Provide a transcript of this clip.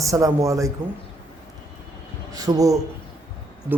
আসসালামু আলাইকুম, শুভ।